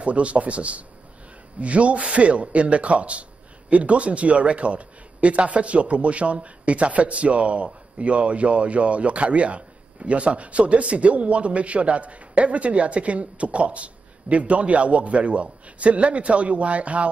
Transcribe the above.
For those officers. You fail in the court, it goes into your record. It affects your promotion. It affects your career. You understand? So they see, they want to make sure that everything they are taking to court, they've done their work very well. See, let me tell you how.